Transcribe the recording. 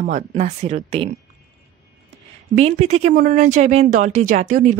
Mohammad Nasir Uddin. BNP থেকে মনোনয়ন চাইবেন দলটি জাতীয়।